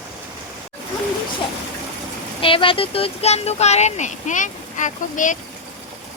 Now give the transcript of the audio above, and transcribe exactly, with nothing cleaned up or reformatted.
ગંદુ છે. એ બધું તું જ ગંદુ કરે ને, હે? આખું બેગ.